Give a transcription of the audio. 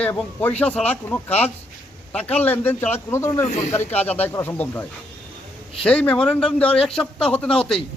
এবং পয়সা ছাড়া কোনো কাজ, টাকার লেনদেন ছাড়া কোনো ধরনের সরকারি কাজ আদায় করা সম্ভব নয়। সেই মেমোরেন্ডাম দেওয়ার এক সপ্তাহ হতে না হতেই।